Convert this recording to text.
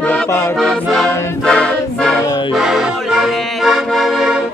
Partizanët.